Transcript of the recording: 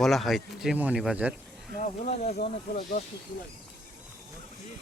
বলা হয় ত্রিমোহনী বাজার।